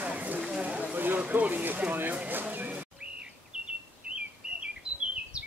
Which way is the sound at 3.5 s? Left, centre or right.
Centre.